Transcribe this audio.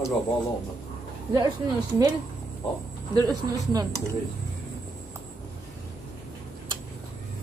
There is no smell. Huh? There is no smell. There is.